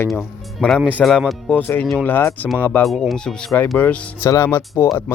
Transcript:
Inyo. Maraming salamat po sa inyong lahat, sa mga bago kong subscribers. Salamat po at.